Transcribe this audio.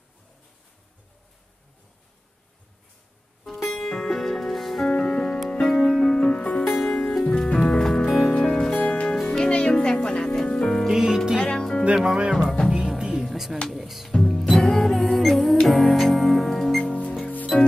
Yun na yung tempo natin. 80. Hindi, mamaya ba? 80. Mas mabilis.